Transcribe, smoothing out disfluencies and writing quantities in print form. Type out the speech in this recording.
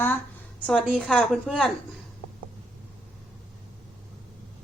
สวัสดีค่ะเพื่อนๆ